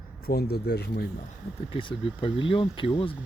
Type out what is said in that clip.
Фонду держмайна. Ось такий собі павільйон, кіоск.